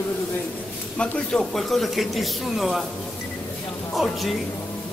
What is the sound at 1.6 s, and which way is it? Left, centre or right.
Speech, centre.